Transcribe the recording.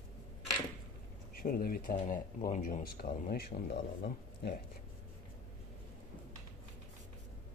Şurada bir tane boncuğumuz kalmış. Onu da alalım. Evet.